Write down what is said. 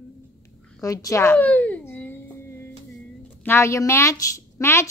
Good job. Now you match.